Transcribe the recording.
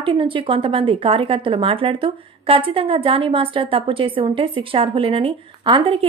నుంచి కొంతమంది కార్యకర్తలు మాట్లాడుతూ ఖచ్చితంగా జానీ మాస్టర్ తప్పు చేసి ఉంటే శిక్షార్హులేనని అందరికీ.